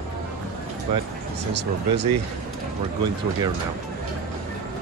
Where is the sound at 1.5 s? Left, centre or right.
Right.